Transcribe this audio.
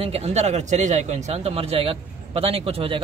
के अंदर अगर चले जाए कोई इंसान तो मर जाएगा, पता नहीं कुछ हो जाएगा।